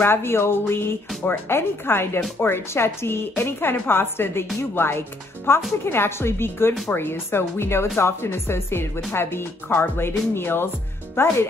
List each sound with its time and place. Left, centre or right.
0.0 s a woman's voice: left